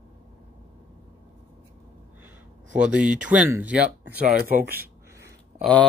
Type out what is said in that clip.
For the Twins. Yep. Sorry, folks.